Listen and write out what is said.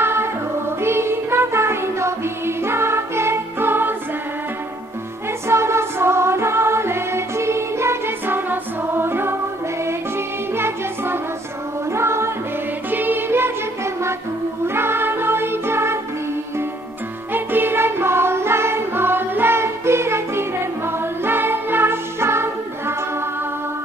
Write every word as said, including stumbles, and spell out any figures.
Rovinata, indovina che cos'è? E sono, sono le ciliegie, sono, sono le ciliegie, sono, sono le ciliegie che maturano i giardini. E tira e molla e molla, e tira e tira e molla e lascia andare.